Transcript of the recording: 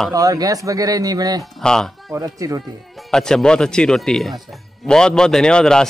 और गैस वगैरह ही नहीं बने। हाँ। और अच्छी रोटी है। अच्छा, बहुत अच्छी रोटी है। हाँ सर। बहुत बहुत धन्यवाद राज।